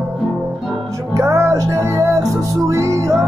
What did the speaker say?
Je me cache derrière ce sourire.